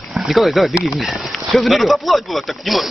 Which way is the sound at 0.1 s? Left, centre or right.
Centre.